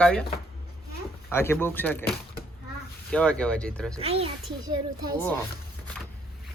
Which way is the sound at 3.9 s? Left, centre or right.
Centre.